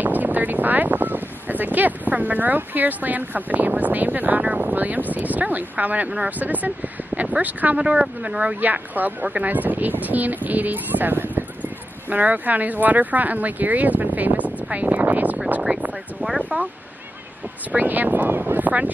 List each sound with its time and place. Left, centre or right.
0.0 s speech: right
15.7 s a sound: right
17.6 s speech: right